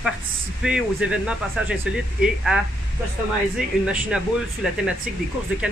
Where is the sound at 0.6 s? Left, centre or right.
Centre.